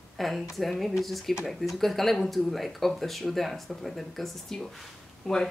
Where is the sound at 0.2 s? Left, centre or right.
Centre.